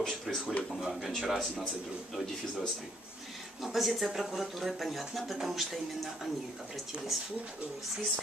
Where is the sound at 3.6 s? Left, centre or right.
Centre.